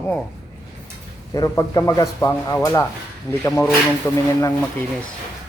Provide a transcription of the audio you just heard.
Mo. Pero pagka magaspang, wala. Hindi ka marunong tumingin ng makinis.